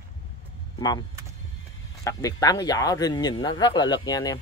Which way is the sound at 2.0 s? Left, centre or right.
Centre.